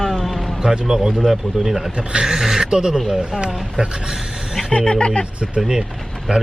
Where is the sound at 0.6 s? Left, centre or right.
Right.